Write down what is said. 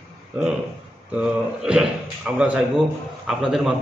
তো আমরা চাইবো আপনাদের মাধ্যমে।